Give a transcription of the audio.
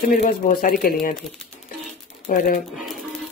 तो मेरे पास बहुत सारी कलियां थी, पर।